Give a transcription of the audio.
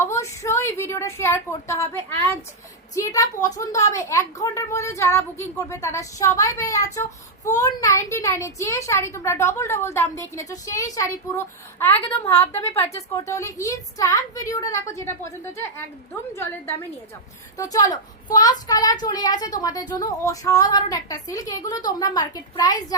অবশ্যই ভিডিওটা শেয়ার করতে হবে। অ্যান্ড যেটা পছন্দ হবে, 1 ঘন্টার মধ্যে যারা বুকিং করবে তারা সবাই পেয়ে যাচ্ছ 499-এ। যে শাড়ি তোমরা ডবল ডবল দাম দিয়ে কিনেছো, সেই শাড়ি পুরো একদম হাফ দামে পারচেস করতে হলে ইনস্ট্যান্ট ভিডিওটা দেখো, যেটা পছন্দ হচ্ছে একদম জলের দামে নিয়ে যাও। তো চলো, ফার্স্ট কালার চলে যাচ্ছে তোমাদের জন্য অসাধারণ একটা সিল্ক। এগুলো তোমরা মার্কেট প্রাইস।